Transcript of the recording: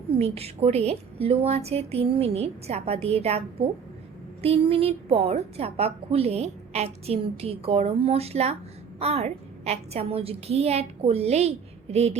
Mix করে লো আঁচে 3 minute চাপা দিয়ে রাখবো। 3 মিনিট পর চাপা খুলে 1 চিমটি গরম মশলা আর 1 চামচ ঘি অ্যাড করলেই রেডি।